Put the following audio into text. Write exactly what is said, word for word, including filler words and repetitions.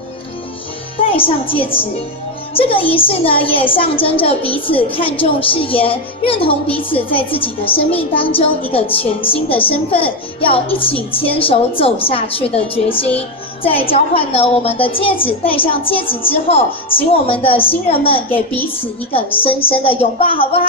戴上戒指。这个仪式呢，也象征着彼此看重誓言，认同彼此在自己的生命当中一个全新的身份，要一起牵手走下去的决心。在交换呢我们的戒指，戴上戒指之后，请我们的新人们给彼此一个深深的拥抱，好不好？